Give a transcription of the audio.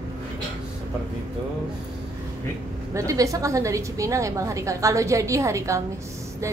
Seperti itu. Berarti besok langsung dari Cipinang ya Bang, hari Kamis. Kalau jadi hari Kamis.